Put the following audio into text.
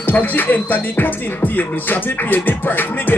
From she enter the cutting table, she have to pay the price. Me get.